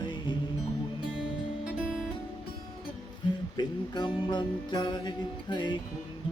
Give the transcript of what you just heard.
คุณ เป็นกำลังใจให้คุณ